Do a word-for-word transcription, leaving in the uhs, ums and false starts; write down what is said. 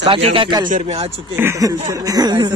बाकी काय कल? फ्यूचर में आ चुके हैं, तो फ्यूचर में.